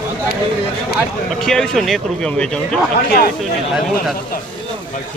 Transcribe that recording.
2801 રૂપિયામાં વેચાણું છે, 2801.